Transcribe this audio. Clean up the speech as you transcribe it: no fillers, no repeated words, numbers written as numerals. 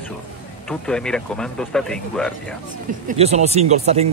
Su tutto e mi raccomando, state in guardia. Io sono single, state in